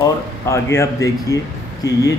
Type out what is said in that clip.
और आगे आप देखिए कि ये।